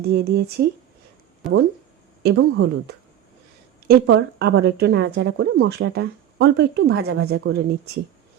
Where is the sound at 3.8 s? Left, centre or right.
Right.